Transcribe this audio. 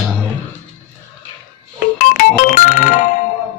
है। और।